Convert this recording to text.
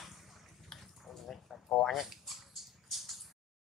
នេះសាច់គោអញ។